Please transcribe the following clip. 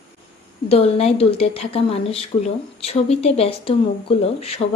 দোলনায় দুলতে থাকা মানুষগুলো, ছবিতে ব্যস্ত মুখগুলো সবাই।